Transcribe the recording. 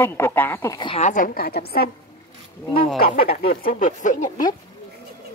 Hình của cá thì khá giống cá chấm sông, nhưng có một đặc điểm riêng biệt dễ nhận biết.